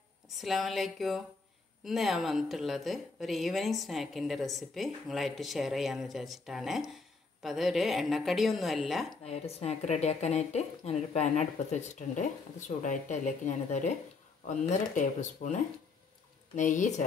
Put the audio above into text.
അസ്സലാമു അലൈക്കും. ഇന്ന് ഞാൻ വന്നിട്ടുള്ളത് ഒരു ഈവനിങ് സ്നാക്കിന്റെ റെസിപ്പി നിങ്ങളായിട്ട് ഷെയർ ചെയ്യാമെന്ന് വിചാരിച്ചിട്ടാണ്. അപ്പോൾ അതൊരു എണ്ണക്കടിയൊന്നുമല്ല. ഒരു സ്നാക്ക് റെഡിയാക്കാനായിട്ട് ഞാനൊരു പാൻ അടുപ്പത്ത് വെച്ചിട്ടുണ്ട്. അത് ചൂടായിട്ട് അതിലേക്ക് ഞാനിതൊരു 1.5 ടേബിൾ സ്പൂണ് നെയ്യ്.